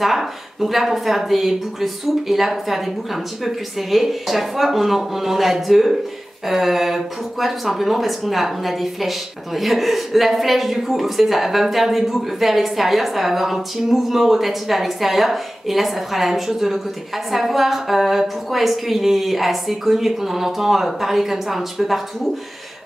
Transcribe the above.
Ça. Donc là pour faire des boucles souples et là pour faire des boucles un petit peu plus serrées. À chaque fois on en a deux. Pourquoi? Tout simplement parce qu'on a des flèches. Attendez, la flèche du coup, c'est ça, va me faire des boucles vers l'extérieur, ça va avoir un petit mouvement rotatif vers l'extérieur et là ça fera la même chose de l'autre côté. À savoir pourquoi est-ce qu'il est assez connu et qu'on en entend parler comme ça un petit peu partout.